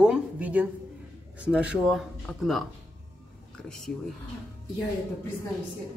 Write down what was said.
Дом виден с нашего окна. Красивый. Я это признаюсь,